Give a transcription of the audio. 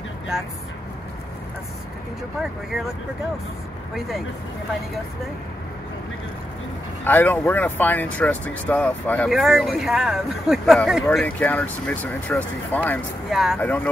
That's Cathedral Park. We're here looking for ghosts. What do you think? Can you find any ghosts today? I don't. We're gonna find interesting stuff. I have a We already feeling. have. Yeah, we've already encountered some, made some interesting finds. Yeah. I don't know.